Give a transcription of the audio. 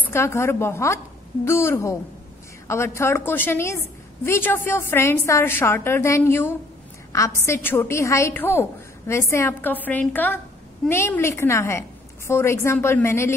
उसका घर बहुत दूर हो। Our third question is, which of your friends are shorter than you? आपसे छोटी हाइट हो वैसे आपका फ्रेंड का नेम लिखना है। फॉर एग्जाम्पल मैंने।